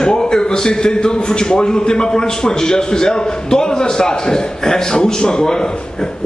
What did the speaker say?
Você entende então que o futebol hoje não tem mais para onde expandir, já fizeram todas as táticas. Essa última agora é.